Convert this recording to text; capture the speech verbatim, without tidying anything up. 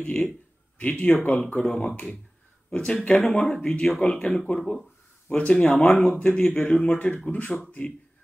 গিয়ে video call করো আমাকে। বলছেন কেন মহারাজ, ভিডিও কল কেন করব? বলছেন আমার মধ্যে দিয়ে বেলুড় মঠের গুরু শক্তি।